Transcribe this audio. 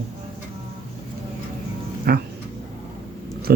เอา